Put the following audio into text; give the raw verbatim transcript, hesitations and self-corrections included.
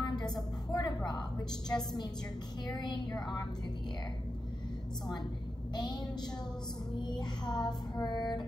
Arm does a port de bras, which just means you're carrying your arm through the air. So on Angels We Have Heard.